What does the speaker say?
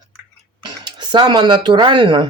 Сама натуральна.